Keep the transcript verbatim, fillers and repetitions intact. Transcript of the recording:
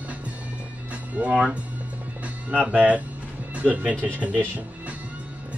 Worn. Not bad. Good vintage condition.